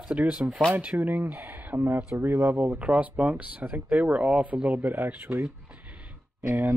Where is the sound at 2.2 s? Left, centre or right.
Right.